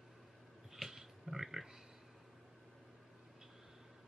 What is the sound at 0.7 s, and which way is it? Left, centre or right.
Pig, centre.